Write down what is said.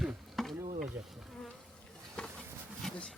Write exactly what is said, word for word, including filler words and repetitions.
Öyle olacak.